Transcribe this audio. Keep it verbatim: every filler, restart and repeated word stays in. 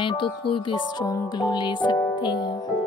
तो कोई भी स्ट्रॉन्ग ग्लू ले सकते हैं।